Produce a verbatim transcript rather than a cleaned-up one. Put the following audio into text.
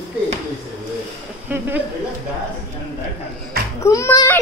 Kumar.